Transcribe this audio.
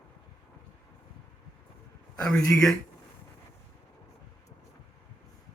আমি জিগাই।